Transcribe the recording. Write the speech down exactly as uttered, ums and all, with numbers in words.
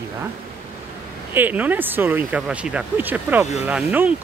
E non è solo incapacità, qui c'è proprio la non